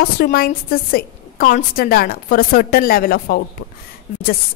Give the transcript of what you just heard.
Remains the constant ആണ് for a certain level of output. Wages.